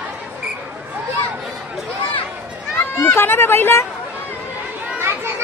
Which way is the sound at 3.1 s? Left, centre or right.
Left.